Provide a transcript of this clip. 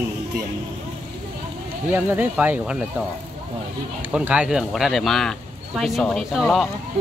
เตรียม เตรียมแล้วได้ไฟกับพันละต่อ คนขายเครื่องบ่ทันได้มา ไฟยังบ่ได้ต่อ จังเลาะ